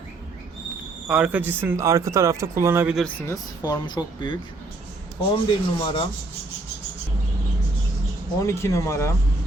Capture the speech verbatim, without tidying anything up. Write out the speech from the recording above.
Arka cisim arka tarafta kullanabilirsiniz. Formu çok büyük. on bir numara, on iki numara.